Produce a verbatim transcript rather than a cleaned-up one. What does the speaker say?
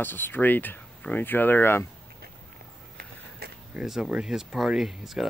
The street from each other. Um, here's over at his party. He's got a